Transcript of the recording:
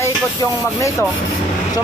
Ikot yung magneto. So